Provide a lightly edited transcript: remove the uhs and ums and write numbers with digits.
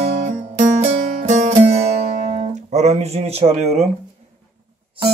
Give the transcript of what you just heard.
Ara müziğini çalıyorum.